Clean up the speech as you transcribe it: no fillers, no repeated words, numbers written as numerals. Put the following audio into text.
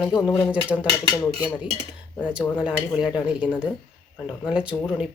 ഒന്നുകൂടെ ഒന്ന് ജസ്റ്റ് ഒന്ന് തിളപ്പിച്ച് നോക്കിയാൽ മതി. ചോറ് നല്ല അടിപൊളിയായിട്ടാണ് ഇരിക്കുന്നത്. കണ്ടോ, നല്ല ചൂടുണ്ട്.